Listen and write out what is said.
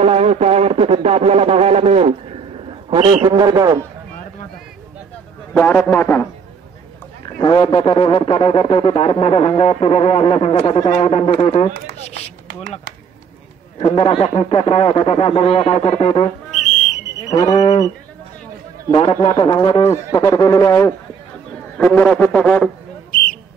आहे, त्यावरती सुद्धा आपल्याला बघायला मिळेल. आणि सुंदर बॉल भारत माता सय्यद रेफर चढाई करतोय ते भारत माता संघावरती. बघूया आपल्या संघासाठी काय योगदान देतो ते. सुंदर असा क्विकचा प्रवास होता तसा, बघूया काय करतोय ते. आणि भारत माता संघाने पकड केलेली आहे, सुंदर अशी पकड.